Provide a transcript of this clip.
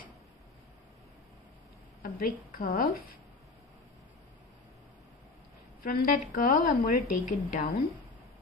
A big curve. From that curve, I'm going to take it down.